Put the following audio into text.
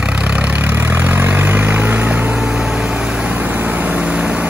(no speech)